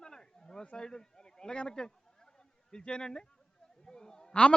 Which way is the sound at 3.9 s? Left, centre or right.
Centre.